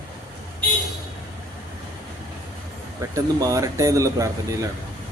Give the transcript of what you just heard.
പെട്ടെന്ന് മാറട്ടെ എന്നുള്ള പ്രാർത്ഥനയിലാണ്.